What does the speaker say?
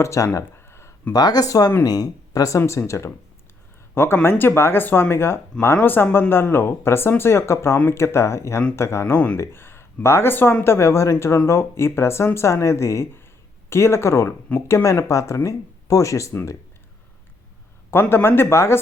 Channel. భాగస్వామిని ప్రశంసించటం. ఒక మంచి భాగస్వామిగా మానవ సంబంధాల్లో ప్రశంస యొక్క ప్రాముఖ్యత ఎంతగానో ఉంది. భాగస్వామితో వ్యవహరించడంలో ఈ ప్రశంస అనేది కీలక రోల్, ముఖ్యమైన పాత్రని పోషిస్తుంది. కొంతమంది.